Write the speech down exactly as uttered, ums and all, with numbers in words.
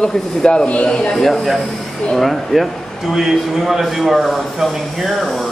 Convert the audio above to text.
Los que se citaron, ¿verdad? Yeah. Yeah. All right, yeah. Do we do we want to do our filming here or?